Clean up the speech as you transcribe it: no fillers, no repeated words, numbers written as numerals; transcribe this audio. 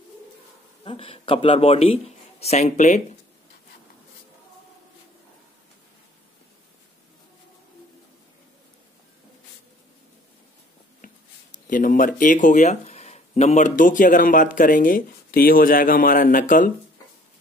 Coupler body, shank plate. ये number 1 हो गया। नंबर 2 की अगर हम बात करेंगे तो ये हो जाएगा हमारा नकल।